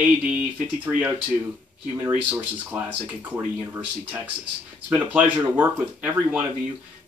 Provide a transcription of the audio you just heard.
5302 Human Resources class at Concordia University, Texas. It's been a pleasure to work with every one of you.